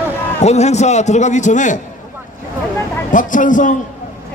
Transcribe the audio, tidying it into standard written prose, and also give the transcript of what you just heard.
본 행사 들어가기 전에 박찬성.